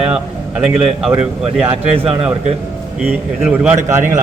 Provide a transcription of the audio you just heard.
അല്ലെങ്കിൽ അവർ വലിയ ആക്ടേഴ്സാണ്. അവർക്ക് ഇതിൽ ഒരുപാട് കാര്യങ്ങൾ.